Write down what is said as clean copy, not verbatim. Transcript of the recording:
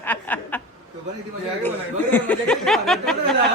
तो पण किती मजा येते. बघ, मजा केली.